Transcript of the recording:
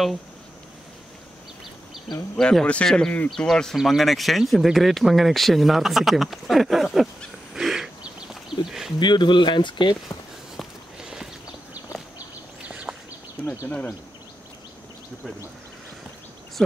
We are proceeding towards Mangan Exchange. In the great Mangan Exchange, North Sikkim. Beautiful landscape. So.